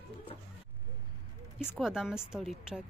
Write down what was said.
I składamy stoliczek.